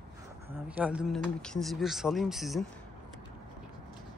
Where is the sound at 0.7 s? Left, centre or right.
Centre.